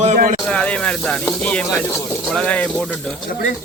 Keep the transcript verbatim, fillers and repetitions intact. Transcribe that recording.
அதே மாதிரி தான் இஞ்சியையும் மிளகாயையும் போட்டுட்டு.